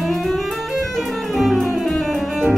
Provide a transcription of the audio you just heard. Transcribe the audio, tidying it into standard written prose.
(no speech)